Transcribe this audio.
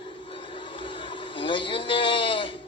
Ngayon eh.